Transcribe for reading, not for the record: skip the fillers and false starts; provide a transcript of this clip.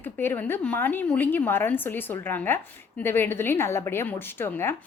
பேர் வந்து மணி முழுங்கி மரம்னு சொல்லி சொல்கிறாங்க. இந்த வேண்டுதலையும் நல்லபடியாக முடிச்சிட்டோங்க.